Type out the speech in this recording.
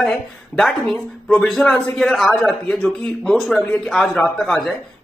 है। That means provisional answer की अगर आज आती है, जो कि मोस्ट प्रोबेबली है कि आज रात तक आ जाए।